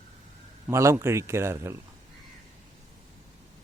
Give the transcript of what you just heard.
மலம் கழிக்கிறார்கள்.